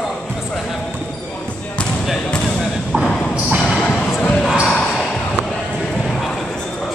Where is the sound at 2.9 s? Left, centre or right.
Centre.